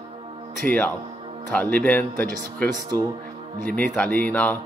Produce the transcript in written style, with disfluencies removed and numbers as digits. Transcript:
tiegħu, tal-Iben ta' Ġesù Kristu li miet għalina.